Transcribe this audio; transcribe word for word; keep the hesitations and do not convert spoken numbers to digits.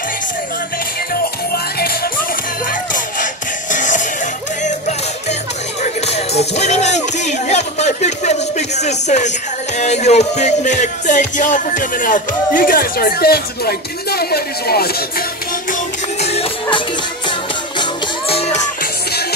The twenty nineteen Yavapai Big Brothers Big Sisters Annual Picnic. Thank y'all for coming out. You guys are dancing like nobody's watching.